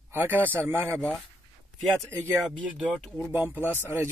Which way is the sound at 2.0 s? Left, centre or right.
Right.